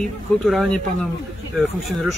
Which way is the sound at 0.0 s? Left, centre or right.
Centre.